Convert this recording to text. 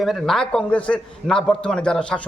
না কংগ্রেসের, না বর্তমানে যারা শাসক।